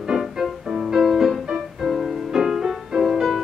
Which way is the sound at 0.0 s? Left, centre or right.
Centre.